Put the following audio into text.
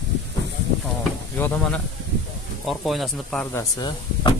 Hop, bu yoqda mana orqa oynasida pardasi.